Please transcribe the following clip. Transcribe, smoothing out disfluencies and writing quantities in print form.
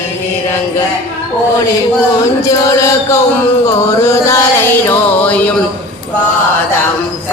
இறங்க ஒளி பூஞ்சொழுக்கும் ஒரு தலை நோயும் வாதம்.